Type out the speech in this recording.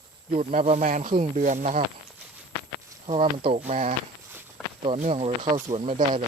หยุดมาประมาณครึ่งเดือนนะครับ เพราะว่ามันตกมา ต่อเนื่องเลยเข้าสวนไม่ได้เลย